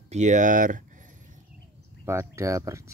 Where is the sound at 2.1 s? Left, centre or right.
Centre.